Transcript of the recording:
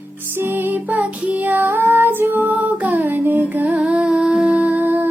সেই পাখি আজও গান গায়।